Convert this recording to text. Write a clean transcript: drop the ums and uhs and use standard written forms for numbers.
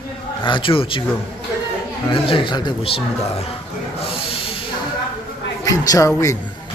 아주 지금 형성이 잘 되고 있습니다. 핀차윈.